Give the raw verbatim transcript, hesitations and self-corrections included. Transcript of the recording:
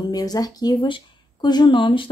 Meus arquivos, cujo nome